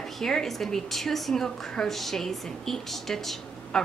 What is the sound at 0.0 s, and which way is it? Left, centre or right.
A woman's voice, centre.